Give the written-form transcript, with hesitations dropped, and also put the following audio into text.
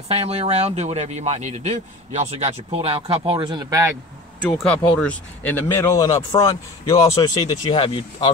Family around, do whatever you might need to do. You also got your pull-down cup holders in the back, dual cup holders in the middle and up front. You'll also see that you have your